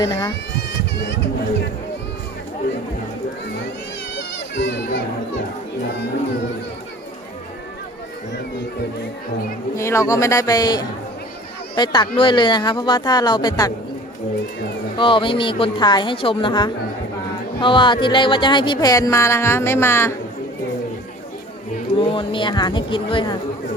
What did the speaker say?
นะคะ นี่เราก็ไม่ได้ไปตักด้วยเลยนะคะ เพราะว่าถ้าเราไปตัก ก็ไม่มีคนถ่ายให้ชมนะคะ เพราะว่าที่แรกว่าจะให้พี่แพนมานะคะ ไม่มา โน่นมีอาหารให้กินด้วยค่ะ